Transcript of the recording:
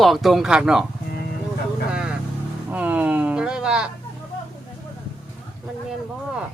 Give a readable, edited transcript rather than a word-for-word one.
ออกตรงคักเนาะ 105 อ๋อ ก็เลยว่า มันแม่นบ่